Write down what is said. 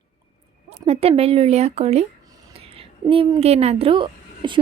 ಮತ್ತು ಬೆಳ್ಳುಳ್ಳಿ ಹಾಕ್ಕೊಳ್ಳಿ. ನಿಮಗೇನಾದರೂ.